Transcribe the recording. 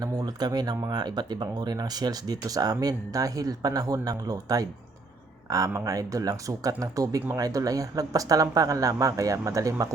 Namulot kami ng mga iba't ibang uri ng shells dito sa amin dahil panahon ng low tide. Mga idol, ang sukat ng tubig, mga idol, ay lagpas talampakan lamang kaya madaling makuha.